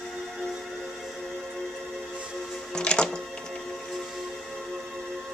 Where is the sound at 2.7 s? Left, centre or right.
Centre.